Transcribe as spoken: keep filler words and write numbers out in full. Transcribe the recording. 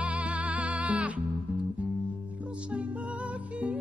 Rosa.